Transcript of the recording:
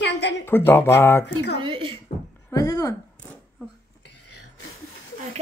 Put that back. Where's the one?